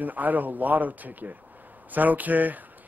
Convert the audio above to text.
Idaho lotto ticket. Is that okay?